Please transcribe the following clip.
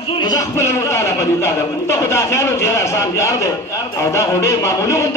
نو زه خپله لور تاله په نکاح درکړم. ته خو دا خیال و چې یاره اسان کار دی او دا خو ډېر معمولي غوندې.